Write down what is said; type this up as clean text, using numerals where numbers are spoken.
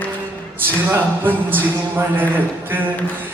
ചിറാപ്പുഞ്ചി മഴയത്ത്.